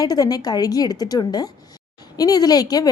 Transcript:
തന്നെ കഴുകിയെടുത്തിട്ടുണ്ട്. ഇനി ഇതിലേക്ക്